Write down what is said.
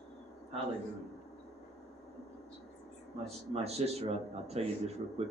Hallelujah. My sister, I'll tell you this real quick.